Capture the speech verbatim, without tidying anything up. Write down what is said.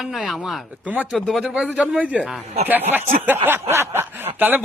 নয়, আমার। তোমার চোদ্দ বছর বয়সে জন্ম হয়েছে? হ্যাঁ। তাহলে।